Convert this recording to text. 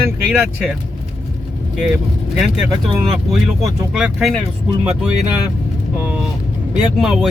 કર્યા જ છે કે જ્યાં ત્યાં કચરો ના, કોઈ લોકો ચોકલેટ ખાઈને સ્કૂલમાં તો એના બેગમાં હોય.